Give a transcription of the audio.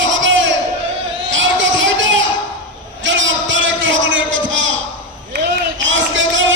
হবে। কার কথা এটা? জনাব তারেক রহমানের কথা। আজকে।